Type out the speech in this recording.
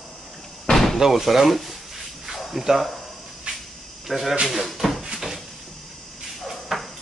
ضوء الفرامل نتاع 3000.